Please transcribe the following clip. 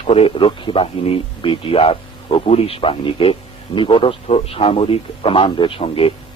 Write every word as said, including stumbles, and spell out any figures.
করে রক্ষী বাহিনী, বিডিআর ও পুলিশ বাহিনীকে নিকটস্থ সামরিক কমান্ডের সঙ্গে।